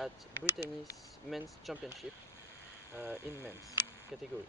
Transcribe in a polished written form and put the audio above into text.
At Brittany's Men's Championship in men's category.